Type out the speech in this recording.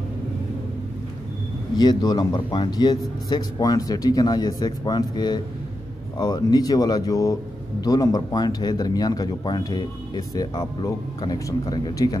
ये 2 number point, ये 6 points है, ठीक है ना। ये 6 पॉइंट्स के और नीचे वाला जो 2 नंबर पॉइंट है, दरमियान का जो पॉइंट है, इससे आप लोग कनेक्शन करेंगे, ठीक है।